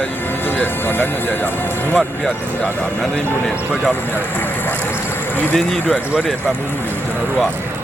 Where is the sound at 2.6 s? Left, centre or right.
Left.